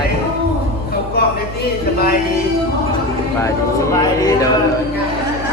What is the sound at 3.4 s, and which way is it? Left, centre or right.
Speech, centre.